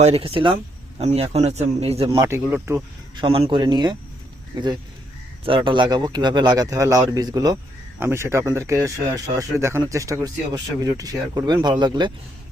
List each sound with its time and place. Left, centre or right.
0.0 s speech: right
2.1 s speech: centre
3.2 s speech: right